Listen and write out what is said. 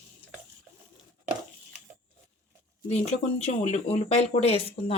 దీంట్లో కొంచెం ఉల్లిపాయలు కూడా వేసుకుందాం.